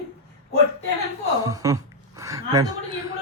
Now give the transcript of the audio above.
కొట్టాననుకో. నాతో కూడా నేను కూడా.